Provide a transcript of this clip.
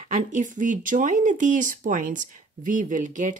And if we join these points, we will get